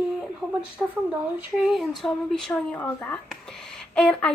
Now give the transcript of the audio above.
And a whole bunch of stuff from Dollar Tree, and so I'm gonna be showing you all that. And I